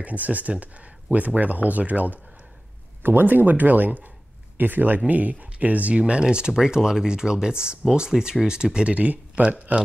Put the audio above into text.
Consistent with where the holes are drilled. The one thing about drilling, if you're like me, is you manage to break a lot of these drill bits, mostly through stupidity, but